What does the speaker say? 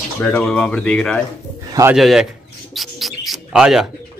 बैठा हुआ वहाँ पर देख रहा है। आ जा जैक, आ जा।